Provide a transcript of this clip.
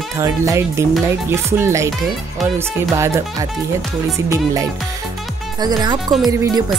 Third light, dim light, ये full light है और उसके बाद आती है थोड़ी सी डिम लाइट। अगर आपको मेरी वीडियो पसंद